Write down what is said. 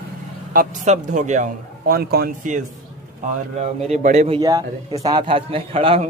अपशब्द हो गया हूँ, अनकॉन्शियस। और मेरे बड़े भैया के साथ आज मैं खड़ा हूँ।